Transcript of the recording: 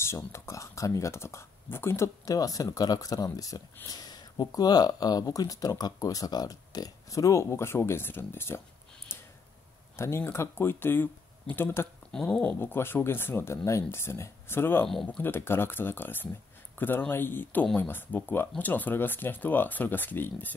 ションとか髪型とか、僕にとってはそういうのガラクタなんですよね。僕は僕にとってのかっこよさがあるって、それを僕は表現するんですよ。他人がかっこいいという認めたものを僕は表現するのではないんですよね。それはもう僕にとってガラクタだからですね。くだらないと思います、僕は。もちろんそれが好きな人はそれが好きでいいんですよ。